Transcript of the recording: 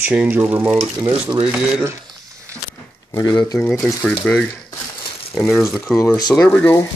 Changeover mode. And there's the radiator. Look at that thing. That thing's pretty big. And there's the cooler. So there we go.